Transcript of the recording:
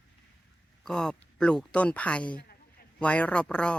ก็ปลูกต้นไผ่ ไว้รอบๆ